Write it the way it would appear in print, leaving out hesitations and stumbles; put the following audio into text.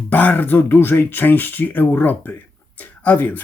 Bardzo dużej części Europy. A więc